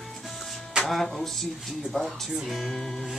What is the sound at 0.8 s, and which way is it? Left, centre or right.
Speech, centre.